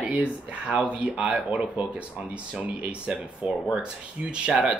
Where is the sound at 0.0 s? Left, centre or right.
Centre.